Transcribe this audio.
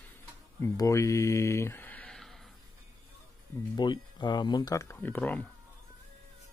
Voy a montarlo y probamos.